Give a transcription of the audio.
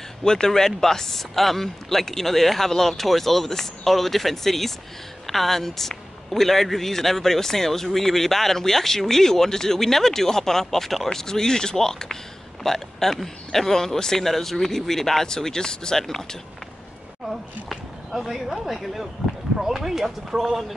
With the red bus, like, you know, they have a lot of tours all over different cities, and we read reviews and everybody was saying it was really, really bad, and we actually really wanted to do, we never do hop on hop off tours because we usually just walk, but everyone was saying that it was really, really bad, so we just decided not to. Oh, I was like, is that like a little crawlway? You have to crawl on.